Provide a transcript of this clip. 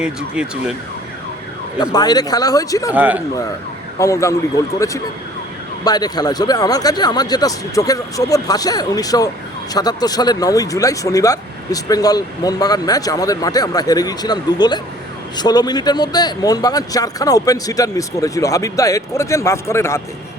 জিতিয়েছিলেন। বাইরে খেলা হয়েছিল, হ্যাঁ। অমর গাঙ্গুলি গোল করেছিলেন, বাইরে খেলা হিসেবে আমার কাছে আমার যেটা চোখের ওপর ভাসে 1977 সালের 9ই জুলাই শনিবার ইস্টবেঙ্গল মোহনবাগান ম্যাচ, আমাদের মাঠে আমরা হেরে গিয়েছিলাম 2 গোলে। 16 মিনিটের মধ্যে মোহনবাগান 4খানা open seater miss করেছিল, হাবিবদা হেড করেছেন ভাস্করের হাতে।